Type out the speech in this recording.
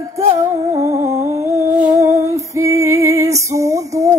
في صدور.